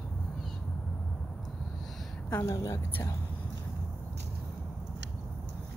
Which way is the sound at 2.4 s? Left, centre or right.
Left.